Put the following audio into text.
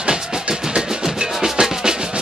(no speech)